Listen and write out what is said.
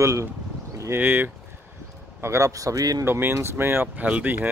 ये अगर आप सभी इन डोमेन्स में आप हेल्दी हैं।